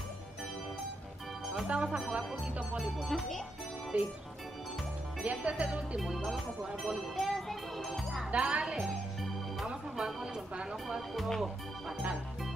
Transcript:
Ahorita vamos a jugar poquito voleibol. ¿Sí? Sí. Y este es el último y vamos a jugar voleibol. Dale. Vamos a jugar voleibol para no jugar puro patada.